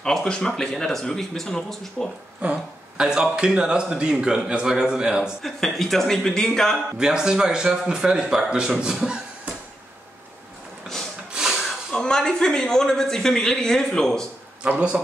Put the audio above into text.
Auch geschmacklich erinnert das wirklich ein bisschen an russisch Brot. Ja. Als ob Kinder das bedienen könnten, jetzt mal ganz im Ernst. Wenn ich das nicht bedienen kann. Wir haben es nicht mal geschafft, eine Fertigbackmischung zu machen. Oh Mann, ich fühle mich ohne Witz, ich fühle mich richtig hilflos. Aber du hast doch